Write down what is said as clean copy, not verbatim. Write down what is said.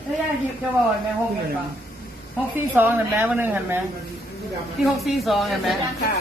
แล้วยายจะบอกแม่หกยังฟัง642นั่นแม่วันหนึ่งเห็นไหม ที่642เห็นไหม ค่ะ